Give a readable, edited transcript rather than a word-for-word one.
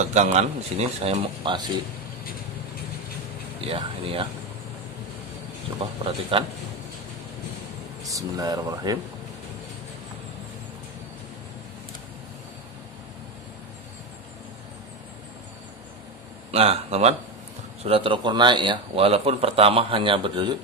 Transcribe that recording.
Tegangan di sini saya masih ya, ini ya. Coba perhatikan. Bismillahirrahmanirrahim. Nah, teman, sudah terukur naik ya. Walaupun pertama hanya berduyun.